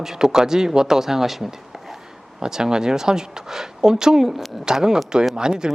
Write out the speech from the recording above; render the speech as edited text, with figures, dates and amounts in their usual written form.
30도까지 왔다고 생각하시면 돼요. 마찬가지로 30도. 엄청 작은 각도예요. 많이.